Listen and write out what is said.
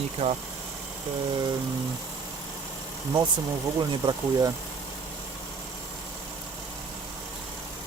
Mocy mu w ogóle nie brakuje.